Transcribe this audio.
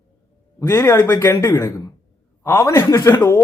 ജയിലിൽ ആടിപ്പോയി കിണറ്റി വീണേക്കുന്നു. അവനെ എന്നിട്ട്.